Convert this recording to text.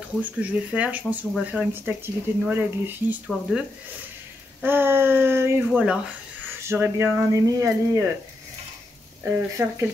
Trop ce que je vais faire. Je pense qu'on va faire une petite activité de Noël avec les filles, histoire de. Et voilà. J'aurais bien aimé aller faire quelques